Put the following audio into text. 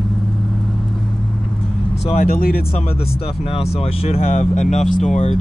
So I deleted some of the stuff now, so I should have enough storage.